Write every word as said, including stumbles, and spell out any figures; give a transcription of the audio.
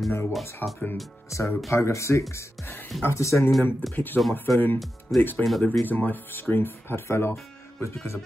Know what's happened. So paragraph six, after sending them the pictures of my phone, they explained that the reason my screen had fell off was because a